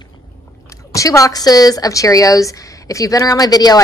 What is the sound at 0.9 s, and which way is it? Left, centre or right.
A woman's voice, left.